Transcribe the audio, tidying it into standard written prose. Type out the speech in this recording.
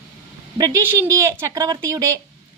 British ഇന്ത്യയെ ചക്രവർത്തിയുടെ